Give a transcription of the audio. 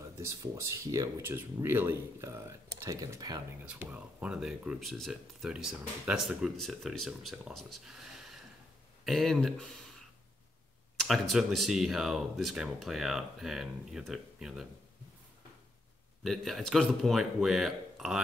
This force here, which is really taken a pounding as well. One of their groups is at 37. That's the group that's at 37% losses. And I can certainly see how this game will play out, and it's got to the point where